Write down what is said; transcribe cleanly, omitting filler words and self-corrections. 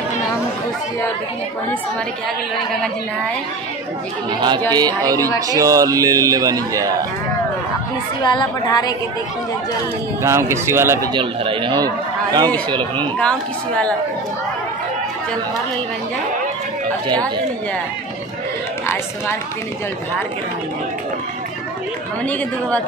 नाम खुशी और देखने पहले हमारे क्या गेल रहे गंगा जी नहाए। नहा के और जल ले ले बानी जा। अपनी शिवाला पर ढारे के देखी जा जल ले ले। गांव के शिवाला पे जल ढराई ना हो, गांव के शिवाला पर। गांव की शिवाला पे जल भर ले बन जा। अब जाए जा। आज सोमवार के दिन जल ढार के रहल हमनी के दुगो।